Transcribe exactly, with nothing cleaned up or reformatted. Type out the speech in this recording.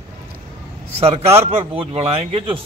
सरकार पर बोझ बढ़ाएंगे जो।